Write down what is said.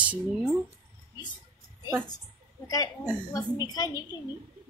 Uma formiga carnívora em mim.